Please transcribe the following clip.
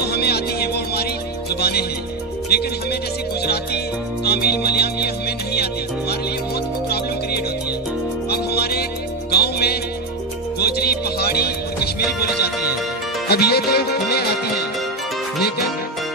हमें आती है वो हमारी ज़ुबानें हैं, लेकिन हमें जैसे गुजराती, तमिल, मलयालम ये हमें नहीं आती, हमारे लिए बहुत प्रॉब्लम क्रिएट होती है। अब हमारे गांव में गोजरी, पहाड़ी और कश्मीरी बोली जाती है। अब ये तो हमें आती है, लेकिन।